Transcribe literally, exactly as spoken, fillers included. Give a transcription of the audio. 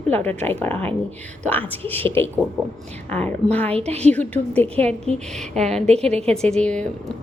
পোলাওটা ট্রাই করা হয়নি, তো আজকে সেটাই করব। আর মা এটা ইউটিউব দেখে আর কি দেখে রেখেছে যে।